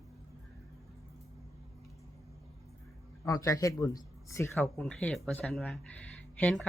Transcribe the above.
ออกจากเฮ็ดบุญสิเข้ากรุงเทพว่าซั่นว่า เห็น